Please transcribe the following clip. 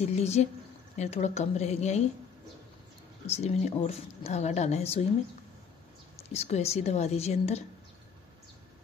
लीजिए, मेरा थोड़ा कम रह गया ये, इसलिए मैंने और धागा डाला है सुई में। इसको ऐसे ही दबा दीजिए अंदर।